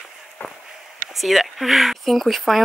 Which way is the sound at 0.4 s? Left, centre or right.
Left.